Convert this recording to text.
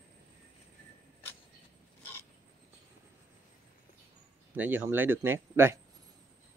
Nãy giờ không lấy được nét. Đây.